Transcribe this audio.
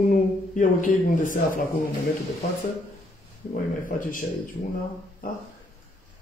E ok unde se află acum în momentul de față. Voi mai face și aici una, da?